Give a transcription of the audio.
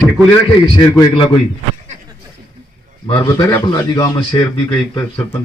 ठेको ले रखे शेर को एकला कोई बार बता रहे आप लाजी गांव में शेर भी कहीं सरपंच।